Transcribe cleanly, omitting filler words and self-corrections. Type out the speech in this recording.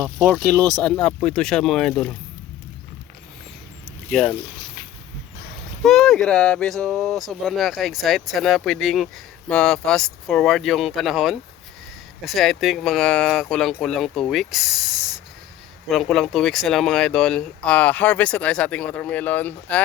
4 kilos and up po ito siya, mga idol. Yan. Uy, grabe. So, sobrang nakaka-excite. Sana pwedeng ma-fast forward yung panahon. Kasi I think mga kulang-kulang 2 weeks. Kulang-kulang 2 weeks na lang, mga idol. Harvest na tayo sa ating watermelon.